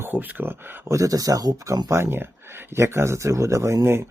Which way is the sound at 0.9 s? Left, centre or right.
Right.